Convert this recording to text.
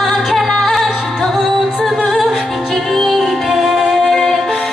けら一粒生きて。